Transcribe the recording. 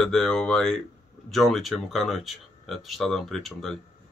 Đonlića i Mukanovića. Eto, šta da vam pričam dalje.